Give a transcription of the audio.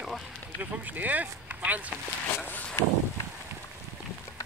Also vom Schnee, Wahnsinn. Ja.